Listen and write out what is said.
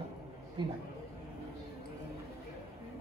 P9.